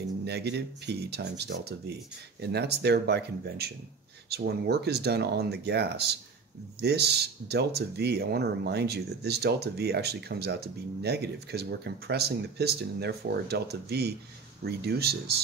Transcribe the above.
Negative P times delta V, and that's there by convention. So when work is done on the gas, this delta V, I want to remind you that this delta V actually comes out to be negative because we're compressing the piston and therefore our delta V reduces.